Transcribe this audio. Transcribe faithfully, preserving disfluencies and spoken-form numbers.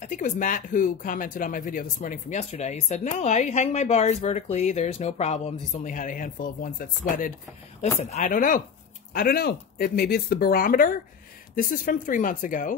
I think it was Matt who commented on my video this morning from yesterday. He said, no, I hang my bars vertically. There's no problems. He's only had a handful of ones that sweated. Listen, I don't know. I don't know. It, maybe it's the barometer. This is from three months ago.